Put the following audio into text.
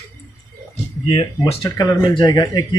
ये mustard colour मिल जाएगा। एक।